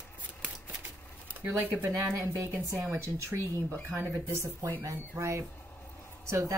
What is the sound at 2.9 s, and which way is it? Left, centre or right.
Speech, right.